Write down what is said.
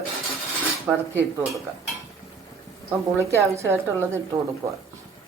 പറക്കി ഇട്ട് കൊടുക്കാം. അപ്പം പുളിക്ക് ആവശ്യമായിട്ടുള്ളത് ഇട്ട് കൊടുക്കുക.